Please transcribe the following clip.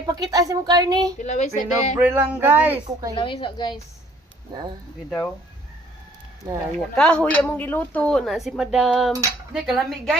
Pakita si mo karne. Pilaway sa de. Pinobre lang, guys. Ko kay Pilaway sa guys. Na. Bidaw. Na nya kahoy among giluto na si madam. Hindi kalami, guys.